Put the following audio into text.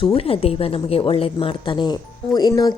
ಸೂರ್ಯ ದೇವ ನಮಗೆ ಒಳ್ಳೇದು ಮಾಡ್ತಾನೆ. ಇನ್ನು.